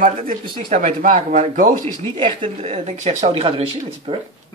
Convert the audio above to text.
Maar dat heeft dus niks daarmee te maken. Maar Ghost is niet echt een... Ik zeg zo, die gaat rushen met zijn Perk.